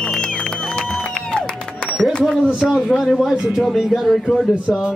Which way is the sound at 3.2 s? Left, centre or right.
Centre.